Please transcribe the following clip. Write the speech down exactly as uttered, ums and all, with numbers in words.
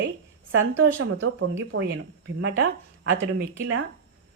సంతోషముతో పొంగిపోయెను. పిమ్మట అతడు మిక్కిల.